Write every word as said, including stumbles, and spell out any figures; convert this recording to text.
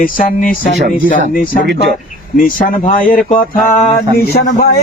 নিশান নিশান নিশান নিশান নিশান ভাইয়ের কথা, নিশান ভাই।